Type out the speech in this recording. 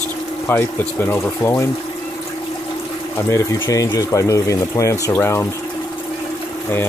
Pipe that's been overflowing. I made a few changes by moving the plants around.